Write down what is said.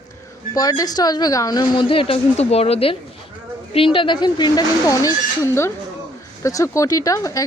পরের ড্রেসটা আসবে গাউনের মধ্যে, এটা কিন্তু বড়দের। প্রিন্টটা দেখেন, প্রিন্টটা কিন্তু অনেক সুন্দর। এটা হচ্ছে কোটিটা।